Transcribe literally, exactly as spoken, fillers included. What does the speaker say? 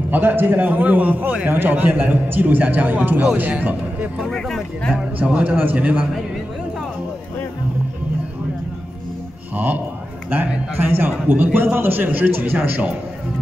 好的，接下来我们用两张照片来记录下这样一个重要的时刻。来，小朋友站到前面吧。好，来看一下我们官方的摄影师举一下手。